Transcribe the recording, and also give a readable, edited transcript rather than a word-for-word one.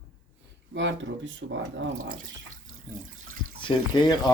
Vardır o, bir su bardağı vardır. Sirkeyi.